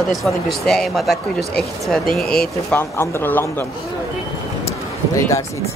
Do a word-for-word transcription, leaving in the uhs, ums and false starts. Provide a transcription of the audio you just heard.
Dat is wat ik dus zei, maar daar kun je dus echt uh, dingen eten van andere landen. Wat je daar ziet.